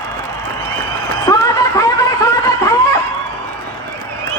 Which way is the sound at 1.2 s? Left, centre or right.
Centre.